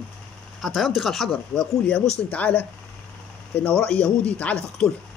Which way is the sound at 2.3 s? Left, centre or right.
Centre.